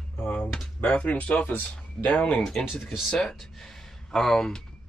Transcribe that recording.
Bathroom stuff is down and into the cassette.